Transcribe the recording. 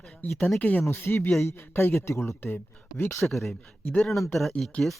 ಈ ತನಿಖೆಯನ್ನು ಸಿಬಿಐ ಕೈಗೆತ್ತಿಕೊಳ್ಳುತ್ತೆ. ವೀಕ್ಷಕರೇ, ಇದರ ನಂತರ ಈ ಕೇಸ್.